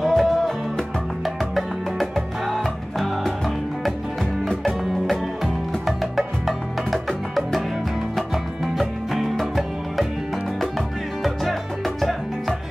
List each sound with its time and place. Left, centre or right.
0.0 s music: centre
8.7 s music: centre
11.2 s music: centre